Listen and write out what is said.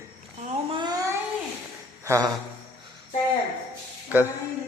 เอาไหม हाँ। कर।